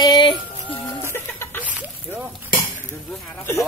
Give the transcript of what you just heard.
Yo.